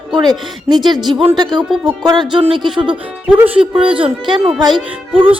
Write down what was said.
করে নিজের জীবনটাকে উপভোগ করার জন্য কি শুধু পুরুষই প্রয়োজন? কেন ভাই? পুরুষ।